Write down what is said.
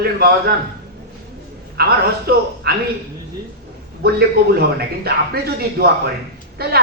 বললেন, বাবাজান, আমার হস্ত আমি বললে কবুল হবে না, কিন্তু আপনি যদি দোয়া করেন তাহলে।